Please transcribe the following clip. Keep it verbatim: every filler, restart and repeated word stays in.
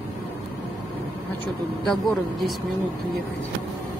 А что тут до города десять минут ехать?